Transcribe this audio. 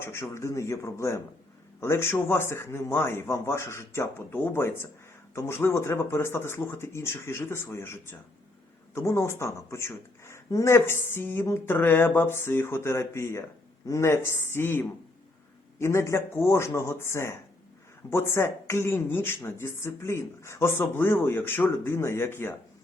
Якщо в людини є проблеми. Але якщо у вас їх немає і вам ваше життя подобається, то, можливо, треба перестати слухати інших і жити своє життя. Тому наостанок почуйте: не всім треба психотерапія. Не всім. І не для кожного це. Бо це клінічна дисципліна, особливо якщо людина як я.